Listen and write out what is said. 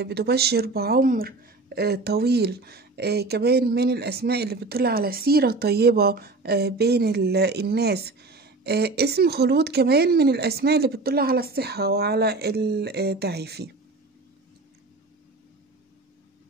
بتبشر بعمر طويل. كمان من الأسماء اللي بتدل على سيرة طيبة بين الناس. اسم خلود كمان من الأسماء اللي بتدل على الصحة وعلى التعافي.